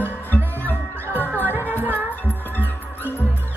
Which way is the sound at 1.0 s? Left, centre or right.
Right.